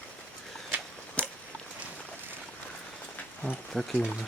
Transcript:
От такий у нас.